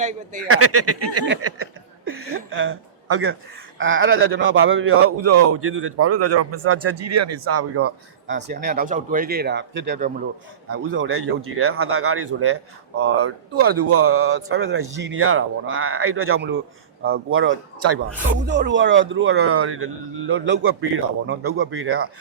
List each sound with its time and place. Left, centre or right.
0.4 s speech: right
2.0 s a sound: right
3.8 s speech: right